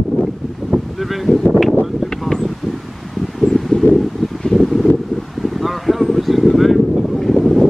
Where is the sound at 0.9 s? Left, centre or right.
Centre.